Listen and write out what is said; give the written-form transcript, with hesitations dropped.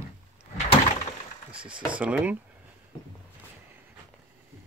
This is the saloon.